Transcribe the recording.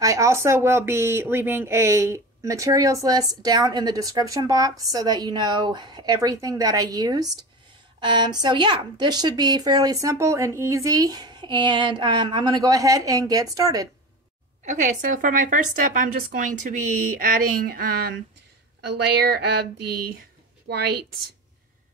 I also will be leaving a materials list down in the description box so that you know everything that I used. So yeah, this should be fairly simple and easy, and I'm going to go ahead and get started. Okay, so for my first step, I'm just going to be adding a layer of the white